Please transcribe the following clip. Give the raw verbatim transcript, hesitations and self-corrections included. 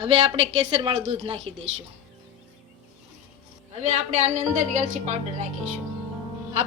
હવે આપણે કેસરવાળું દૂધ નાખી દઈશું. હવે આપણે આની અંદર એલચી પાવડર નાખીશું.